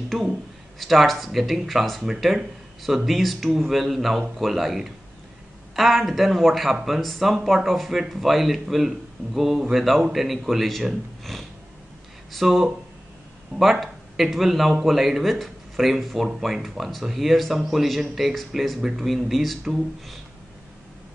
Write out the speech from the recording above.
2 starts getting transmitted. So these two will now collide. And then what happens? Some part of it, while it will go without any collision, so but it will now collide with frame 4.1. So here some collision takes place between these two.